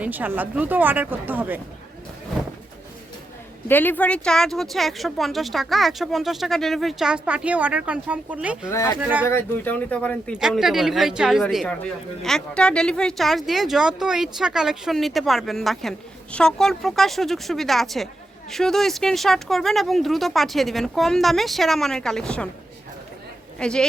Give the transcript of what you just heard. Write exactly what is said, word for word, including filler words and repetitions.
ইনশাল্লাহ দ্রুত অর্ডার করতে হবে। ডেলিভারি চার্জ হচ্ছে একশো পঞ্চাশ টাকা। একশো পঞ্চাশ টাকা ডেলিভারি চার্জ পাঠিয়ে অর্ডার কনফার্ম করলেই আপনারা একটা আপনারা জায়গায় দুইটাও নিতে পারেন, তিনটাও নিতে পারেন। একটা ডেলিভারি চার্জ দিয়ে, একটা ডেলিভারি চার্জ দিয়ে যত ইচ্ছা কালেকশন নিতে পারবেন। দেখেন, সকল প্রকার সুযোগ সুবিধা আছে। শুধু স্ক্রিনশট করবেন এবং দ্রুত পাঠিয়ে দিবেন। কম দামে সেরা মানের কালেকশন। এই যে।